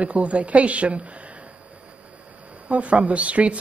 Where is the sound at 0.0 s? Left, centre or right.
Right.